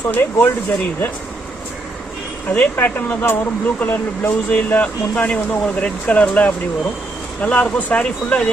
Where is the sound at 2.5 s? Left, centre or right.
Left.